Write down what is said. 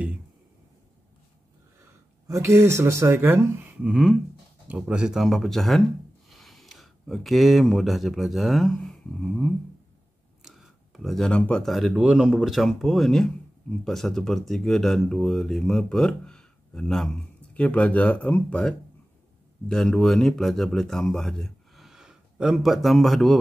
Okey, selesaikan. Operasi tambah pecahan. Okey, mudah je pelajar. Pelajar nampak tak ada dua nombor bercampur ini, 4 1/3 dan 2 5/6. Okey, pelajar, 4 dan 2 ni pelajar boleh tambah je. 4 tambah 2.